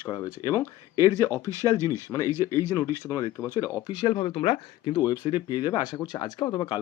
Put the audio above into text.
করা হয়েছে। এবং এর যে অফিসিয়াল জিনিস, মানে এই যে নোটিশটা তোমরা দেখতে পাচ্ছ, এটা অফিসিয়ালভাবে তোমরা কিন্তু ওয়েবসাইটে পেয়ে যাবে, আশা করছি আজকে অথবা কাল।